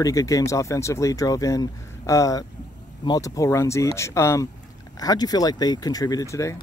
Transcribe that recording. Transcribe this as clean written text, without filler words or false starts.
Pretty good games offensively, drove in multiple runs each. How do you feel like they contributed today?